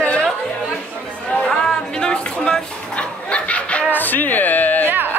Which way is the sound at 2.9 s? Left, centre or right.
Left.